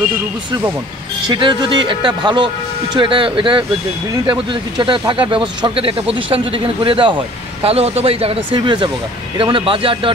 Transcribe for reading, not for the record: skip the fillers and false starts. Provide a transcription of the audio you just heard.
রূপশ্রী ভবন, সেটার যদি একটা ভালো কিছু এটা এটা বিল্ডিংটার মধ্যে যদি কিছু একটা থাকার ব্যবস্থা সরকারি একটা প্রতিষ্ঠান যদি এখানে করে দেওয়া হয়, তাহলে হয়তো বা এই জায়গাটা সেভ হয়ে যাবো। এটা মানে বাজে আড্ডা।